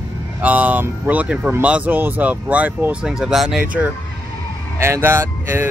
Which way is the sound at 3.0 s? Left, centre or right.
Centre.